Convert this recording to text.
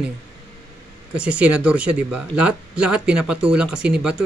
Eh. Kasi senador siya, di ba? Lahat, lahat pinapatulan kasi ni Bato.